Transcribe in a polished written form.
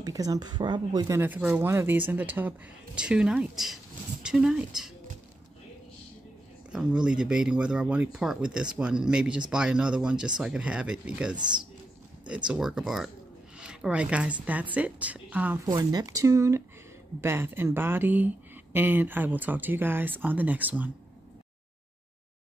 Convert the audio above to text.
Because I'm probably going to throw one of these in the tub tonight. Tonight. I'm really debating whether I want to part with this one, maybe just buy another one just so I could have it because it's a work of art. All right, guys, that's it for Neptune Bath and Body, and I will talk to you guys on the next one.